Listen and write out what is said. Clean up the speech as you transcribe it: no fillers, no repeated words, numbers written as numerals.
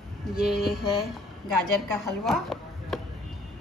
ये है गाजर का हलवा।